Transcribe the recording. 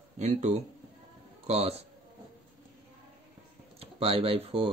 Into cos pi by 4।